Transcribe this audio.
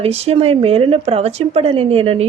విషయమై మేలును ప్రవచింపడని నేను.